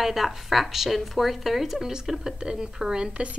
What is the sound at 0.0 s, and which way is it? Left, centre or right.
A woman's voice, centre.